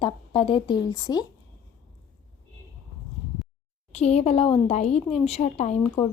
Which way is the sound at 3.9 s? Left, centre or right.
Left.